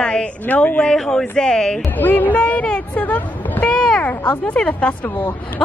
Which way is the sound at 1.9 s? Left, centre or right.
Left.